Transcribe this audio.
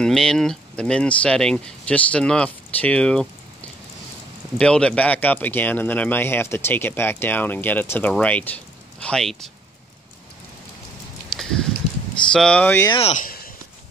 Min, the min setting, just enough to build it back up again, and then I might have to take it back down and get it to the right height. So yeah.